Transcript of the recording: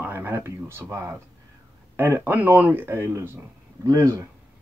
I am happy you survived. And unknown, hey, listen.